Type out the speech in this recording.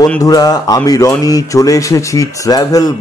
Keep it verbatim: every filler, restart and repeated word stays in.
বন্ধুরা, আমি রনি চলে এসেছি ট্রাভেল।